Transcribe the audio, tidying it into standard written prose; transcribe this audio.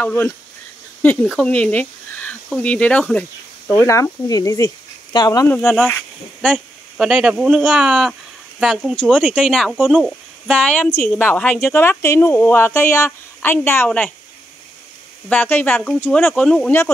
Luôn. Nhìn không nhìn thấy, không nhìn thấy đâu này, tối lắm, không nhìn thấy gì, cao lắm nông dân ơi. Đây, còn đây là vũ nữ vàng công chúa thì cây nào cũng có nụ. Và em chỉ bảo hành cho các bác cái nụ cây anh đào này và cây vàng công chúa là có nụ nhá.